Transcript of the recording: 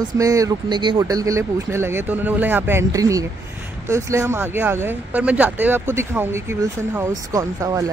उसमें रुकने के होटल के लिए पूछने लगे तो उन्होंने बोला यहाँ पे एंट्री नहीं है, तो इसलिए हम आगे आ गए। पर मैं जाते हुए आपको दिखाऊंगी कि विल्सन हाउस कौन सा वाला।